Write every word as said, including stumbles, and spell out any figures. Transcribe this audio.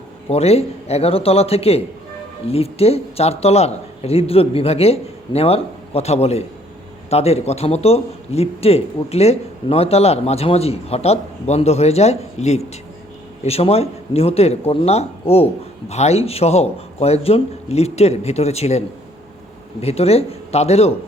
পরে এগারো তলা থেকে লিফটে চারতলার হৃদরোগ বিভাগে নেওয়ার কথা বলে। তাদের কথা মতো লিফটে উঠলে নয়তলার মাঝামাঝি হঠাৎ বন্ধ হয়ে যায় লিফট। এ সময় নিহতের কন্যা ও ভাই সহ কয়েকজন লিফটের ভেতরে ছিলেন। ভেতরে তাদেরও।